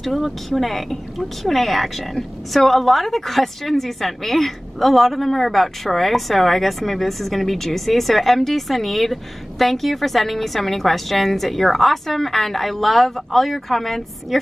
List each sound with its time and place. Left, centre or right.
0.0 s a woman's voice: centre